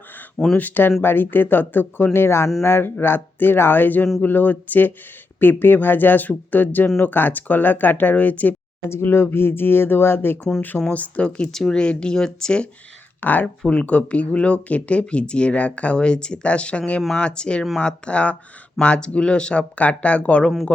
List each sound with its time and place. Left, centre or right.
0.5 s speech: left
2.1 s speech: left
8.9 s speech: left
10.9 s speech: left
11.4 s speech: centre
11.8 s speech: centre
13.2 s speech: left